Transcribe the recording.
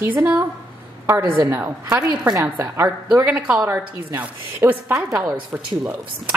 Artisanaux. How do you pronounce that? We're gonna call it Artisanaux. It was $5 for 2 loaves.